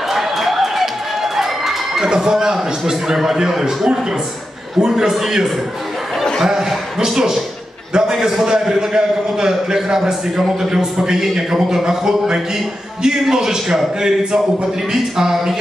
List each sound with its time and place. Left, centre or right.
0.1 s applause: centre
2.0 s a man's voice: centre